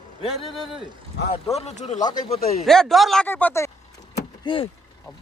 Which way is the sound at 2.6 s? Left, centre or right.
Centre.